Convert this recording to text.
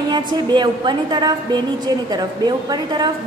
અહીંયા છે બે ઉપરની તરફ, બે નીચેની તરફ, બે ઉપરની તરફ.